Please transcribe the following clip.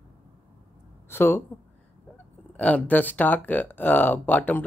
So the stock bottomed.